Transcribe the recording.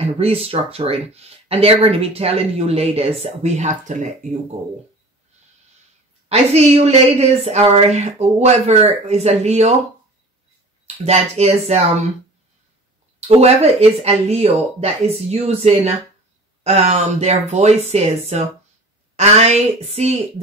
and restructuring. And they're going to be telling you ladies, we have to let you go. I see you ladies or whoever is a Leo that is, whoever is a Leo that is using their voices. I see.